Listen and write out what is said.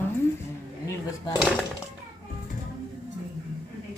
నీళ్ళు పోసి బాగా.